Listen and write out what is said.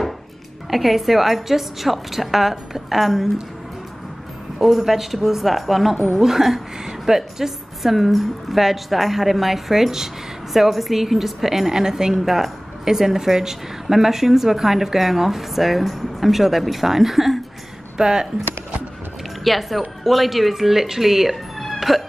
Okay, so I've just chopped up all the vegetables that, well, not all, but just some veg that I had in my fridge. So obviously you can just put in anything that is in the fridge. My mushrooms were kind of going off, so I'm sure they'll be fine. But yeah, so all I do is literally put